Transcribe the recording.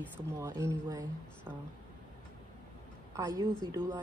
Some more anyway, so I usually do.